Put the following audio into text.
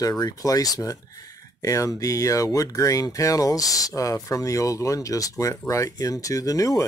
replacement. And the wood grain panels from the old one just went right into the new one.